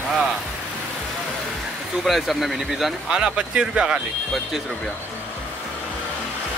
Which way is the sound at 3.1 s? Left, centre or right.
Centre.